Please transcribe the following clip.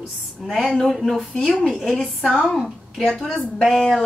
Né? No filme, eles são criaturas belas.